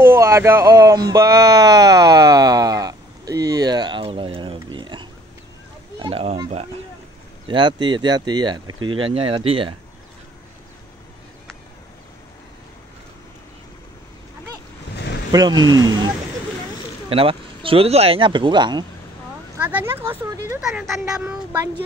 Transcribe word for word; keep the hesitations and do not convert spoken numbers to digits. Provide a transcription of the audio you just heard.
Oh, ada ombak. Iya Allah ya Rabbi. Ada ombak. Hati-hati, hati-hati ya. Guyurannya ya tadi ya. Belum. Kenapa? Surut itu airnya berkurang. Oh, katanya kalau surut itu tanda-tanda mau banjir.